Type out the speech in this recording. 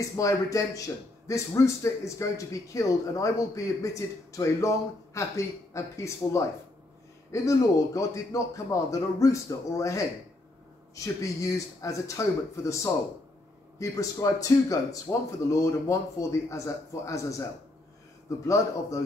My redemption. This rooster is going to be killed and I will be admitted to a long, happy and peaceful life. In the law, God did not command that a rooster or a hen should be used as atonement for the soul. He prescribed two goats, one for the Lord and one for Azazel. The blood of those